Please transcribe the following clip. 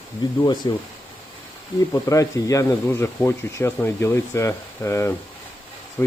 відосів. І по-третє, я не дуже хочу, чесно, ділитися.